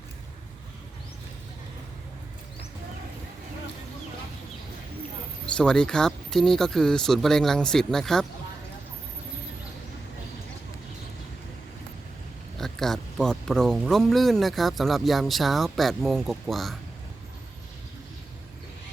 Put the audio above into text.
สวัสดีครับ ที่นี่ก็คือศูนย์มะเร็งรังสิตนะครับ อากาศปลอดโปร่งร่มรื่นนะครับสำหรับยามเช้า 8 โมงกว่าๆ